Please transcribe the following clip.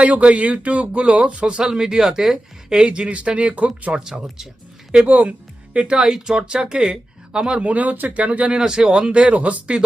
হোক, ইউটিউবগুলো সোশ্যাল মিডিয়াতে এই জিনিসটা নিয়ে খুব চর্চা হচ্ছে এবং এটা এই চর্চাকে আমার মনে হচ্ছে কেন জানি না সে অন্ধের হস্তি।